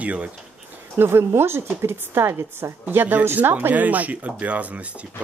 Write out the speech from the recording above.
Делать. Но вы можете представиться. Я должна понимать. Исполняющий обязанности.